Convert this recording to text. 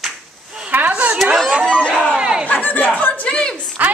Have a Valentine! Have a for James!